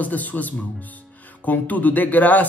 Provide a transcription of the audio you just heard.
Das suas mãos. Contudo, dê graças.